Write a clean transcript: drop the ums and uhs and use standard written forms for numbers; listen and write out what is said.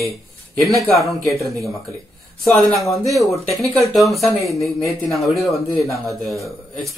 என்ன காரணம்னு கேட்டிருந்தீங்க மக்களே. சோ அது நாங்க வந்து ஒரு டெக்னிக்கல் டேர்ம்ஸா நேத்தி நாங்க வீடியோல வந்து நாங்க அதை எக்ஸ்பிளைன்.